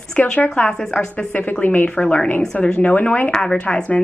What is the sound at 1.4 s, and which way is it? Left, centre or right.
Speech, left.